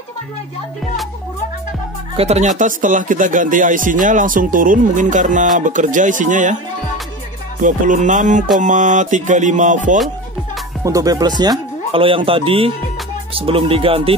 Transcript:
Oke, ternyata setelah kita ganti IC-nya langsung turun, mungkin karena bekerja IC-nya ya. 26,35 volt untuk B plusnya. Kalau yang tadi sebelum diganti.